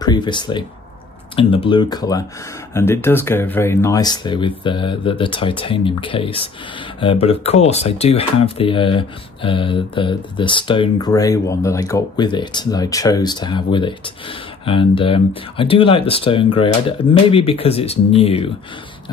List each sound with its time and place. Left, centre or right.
0.0 s speech: centre